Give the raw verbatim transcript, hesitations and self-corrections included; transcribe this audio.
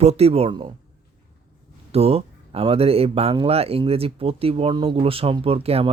প্রতিবর্ণ। তো আমাদের এই বাংলা ইংরেজি প্রতিবর্ণগুলো সম্পর্কে আমাদের।